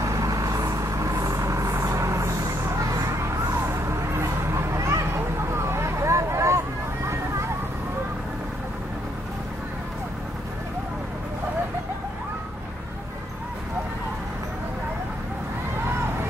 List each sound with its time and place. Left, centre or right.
0.0 s vehicle: right